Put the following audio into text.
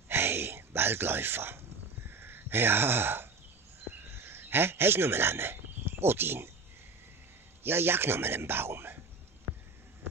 Hey, Waldläufer. Ja. Hä? Hast du noch mal einen? Odin? Ja, jag noch mal einen Baum.